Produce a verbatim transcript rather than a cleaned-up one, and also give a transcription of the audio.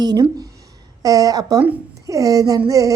മീനും. അപ്പം എന്താണ്.